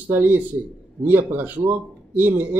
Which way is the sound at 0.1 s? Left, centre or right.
Right.